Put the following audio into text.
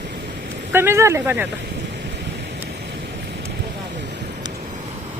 कमी झालंय पाणी आता.